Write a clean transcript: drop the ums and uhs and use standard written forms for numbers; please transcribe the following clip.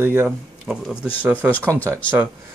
this first contact. So.